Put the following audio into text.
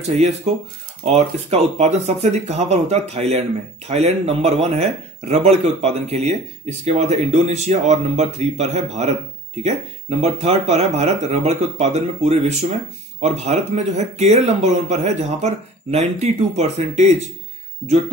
चाहिए इसको। और इसका उत्पादन सबसे अधिक कहां पर होता है? थाईलैंड में। थाईलैंड नंबर 1 है रबड़ के उत्पादन के लिए। इसके बाद है इंडोनेशिया और नंबर 3 पर है भारत। ठीक है, नंबर 3 पर है भारत रबड़ के उत्पादन में पूरे विश्व में। और भारत में जो है केरल नंबर 1 पर है, जहां पर 92% जो